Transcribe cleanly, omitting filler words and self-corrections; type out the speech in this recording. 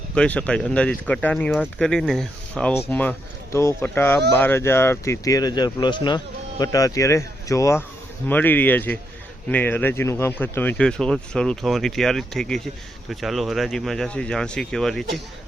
કહી શકાય. અંદાજિત કટાની વાત કરીને આવકમાં તો કટા 12,000થી 13,000 પ્લસના કટા અત્યારે જોવા મળી રહ્યા છે ને હરાજીનું કામકાજ તમે જોઈ શકો છો, શરૂ થવાની તૈયારી થઈ ગઈ છે. તો ચાલો હરાજીમાં જશે, જાણશી કેવા રીતે.